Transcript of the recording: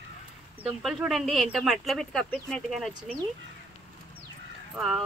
దుంపలు చూడండి ఏంటో మట్టిలో పెట్టి కప్పెట్టినట్టుగానే వచ్చినాయి. వావ్.